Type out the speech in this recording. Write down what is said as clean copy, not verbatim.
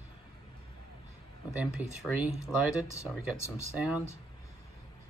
With MP3 loaded, so we get some sound.